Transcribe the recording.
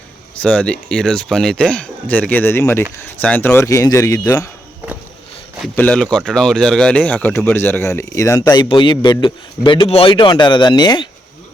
So అది ఈరోజు పని అయితే జరిగేది అది. మరి సాయంత్రం వరకు ఏం జరిగిద్దో, ఈ పిల్లలు కొట్టడం ఒకటి జరగాలి, ఆ కట్టుబడి జరగాలి. ఇదంతా అయిపోయి బెడ్ పోయటం అంటారా దాన్ని?